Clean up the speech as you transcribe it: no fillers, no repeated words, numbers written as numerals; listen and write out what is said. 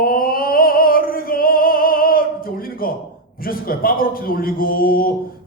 이렇게 올리는 거 보셨을 거예요. 파바로티도 올리고.